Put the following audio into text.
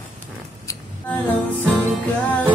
Walau sekali.